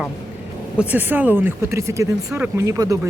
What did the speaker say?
Оце сало у них по 31,40, мені подобається.